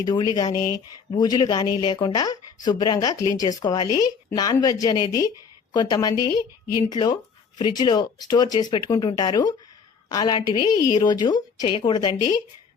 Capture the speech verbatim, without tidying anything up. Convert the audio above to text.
ధూళి కానీ బూజులు కానీ లేకుండా శుభ్రంగా క్లీన్ చేసుకోవాలి. నాన్ వెజ్ అనేది కొంతమంది ఇంట్లో ఫ్రిడ్జ్లో స్టోర్ చేసి పెట్టుకుంటుంటారు. అలాంటివి ఈరోజు చేయకూడదండి.